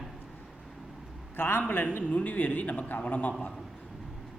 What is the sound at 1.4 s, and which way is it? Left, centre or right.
Speech, left.